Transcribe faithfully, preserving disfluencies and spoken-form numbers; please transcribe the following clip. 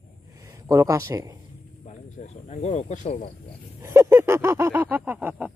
Kono kasih. Paling sesuk nang kono kesel to.